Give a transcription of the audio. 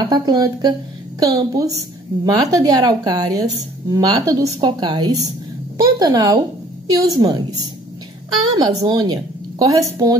Mata Atlântica, campos, Mata de Araucárias, Mata dos Cocais, Pantanal e os mangues. A Amazônia corresponde